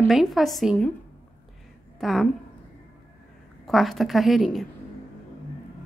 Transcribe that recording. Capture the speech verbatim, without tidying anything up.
Bem facinho, tá? Quarta carreirinha.